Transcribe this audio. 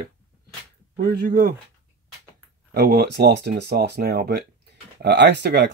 Where'd you go? Oh, well, it's lost in the sauce now, but I still got to